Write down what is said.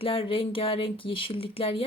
Rengarenk yeşillikler.